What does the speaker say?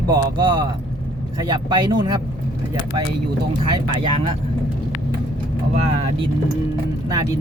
บ่อก็ ขยับไปนู่นครับ ขยับไปอยู่ตรงท้ายป่ายางแล้ว เพราะว่าดิน หน้าดิน